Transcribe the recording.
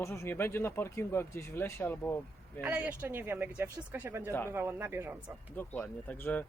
Może już nie będzie na parkingu, a gdzieś w lesie albo. Ale jeszcze nie wiemy gdzie. Wszystko się będzie odbywało na bieżąco. Dokładnie, także.